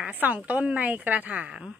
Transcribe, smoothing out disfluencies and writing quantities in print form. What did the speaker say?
สองต้นในกระถาง